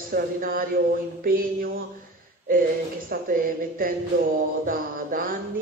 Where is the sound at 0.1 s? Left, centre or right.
Right.